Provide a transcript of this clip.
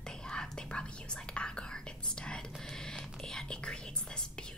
They probably use like agar instead, and it creates this beautiful.